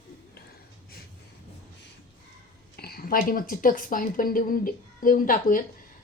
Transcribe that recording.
पाठीमागचे Tux point पण देऊन देऊन टाकूयात.